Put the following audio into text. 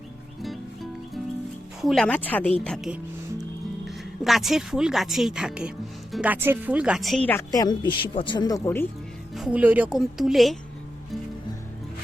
ফুল আমার ছাদেই থাকে, গাছের ফুল গাছেই থাকে। গাছের ফুল গাছেই রাখতে আমি বেশি পছন্দ করি। ফুল ওই রকম তুলে।